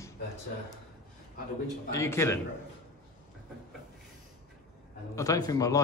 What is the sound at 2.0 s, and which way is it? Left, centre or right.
Speech, centre.